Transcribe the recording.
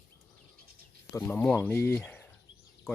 ต้นมะม่วงนี้ ก็